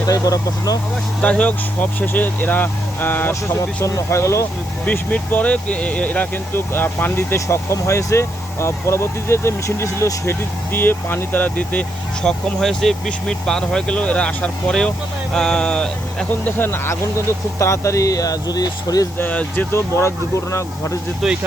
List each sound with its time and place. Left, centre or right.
0.1 s speech: left
1.2 s speech: centre
3.8 s speech: left
4.9 s speech: left
7.3 s speech: left; by 11.9 s centre
12.2 s speech: centre
16.4 s speech: left
19.2 s speech: left
19.7 s speech: left
21.2 s speech: centre